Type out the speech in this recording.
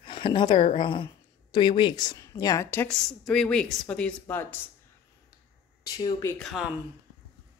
Another 3 weeks. Yeah, it takes 3 weeks for these buds to become.